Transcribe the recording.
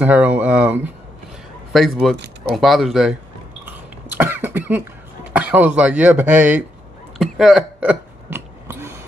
Her on Facebook on Father's Day. I was like, yeah, babe.